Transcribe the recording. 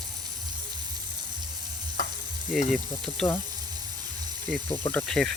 এই যে পাতাটা, এই পোকাটা খেয়ে।